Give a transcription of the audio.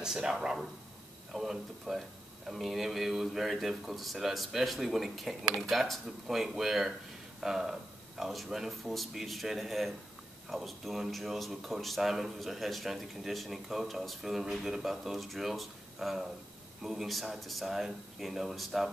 To sit out, Robert? I wanted to play. I mean, it was very difficult to sit out, especially when it got to the point where I was running full speed straight ahead. I was doing drills with Coach Simon, who's our head strength and conditioning coach. I was feeling real good about those drills, moving side to side, being able to stop.